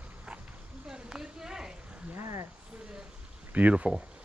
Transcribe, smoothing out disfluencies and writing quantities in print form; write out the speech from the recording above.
We got a good day. Yes. Beautiful.